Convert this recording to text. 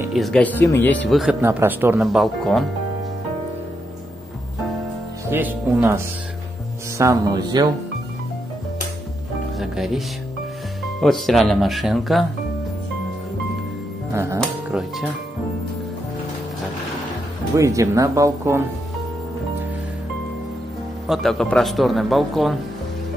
Из гостиной есть выход на просторный балкон. Здесь у нас санузел. Загорись. Вот стиральная машинка. Ага, откройте. Так. Выйдем на балкон. Вот такой просторный балкон.